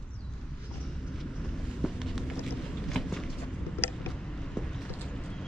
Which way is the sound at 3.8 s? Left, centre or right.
Left.